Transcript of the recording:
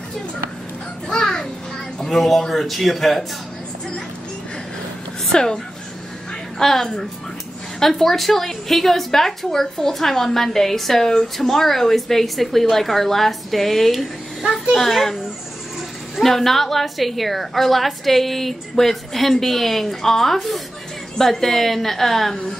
2, 1. I'm no longer a chia pet. So, unfortunately, he goes back to work full-time on Monday, so tomorrow is basically like our last day. Last day here? No, not last day here. Our last day with him being off, but then